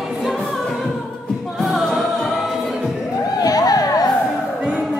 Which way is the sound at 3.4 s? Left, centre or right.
Left.